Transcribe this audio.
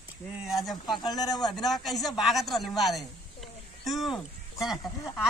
ए आज पकड़ ले रे वो दिना कैसे भागत रहलू मारे तू।